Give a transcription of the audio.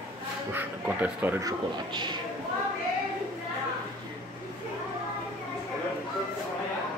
Puxa, que conta a história de chocolate.